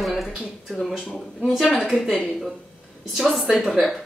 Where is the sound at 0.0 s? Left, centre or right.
Centre.